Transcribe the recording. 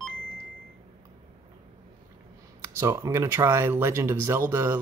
So I'm going to try Legend of Zelda